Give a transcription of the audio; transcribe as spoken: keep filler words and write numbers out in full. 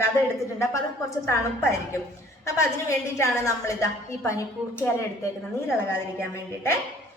അത് എടുത്തിട്ടുണ്ട്. അപ്പൊ അത് കുറച്ച് തണുപ്പായിരിക്കും. അപ്പൊ അതിന് വേണ്ടിയിട്ടാണ് നമ്മളിതാ ഈ പനിക്കൂർക്കയില എടുത്തേക്കുന്നത്, നീരിളകാതിരിക്കാൻ വേണ്ടിയിട്ട്.